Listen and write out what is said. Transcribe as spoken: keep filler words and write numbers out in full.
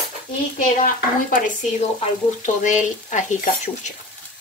y queda muy parecido al gusto del ají cachucha.